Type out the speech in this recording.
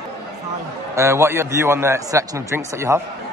Fine. What are your view on the selection of drinks that you have?